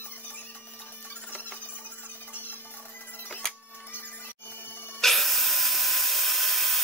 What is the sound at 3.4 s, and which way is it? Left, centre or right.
Printer, centre.